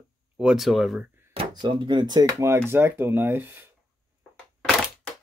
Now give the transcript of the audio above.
whatsoever. So I'm going to take my X-Acto knife.